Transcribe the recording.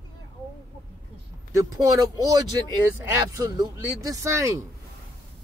The point of origin is absolutely the same.